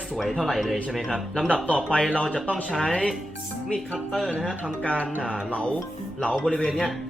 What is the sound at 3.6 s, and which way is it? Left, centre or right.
Speech, centre.